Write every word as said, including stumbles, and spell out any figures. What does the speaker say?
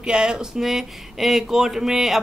किया है। उसने कोर्ट में।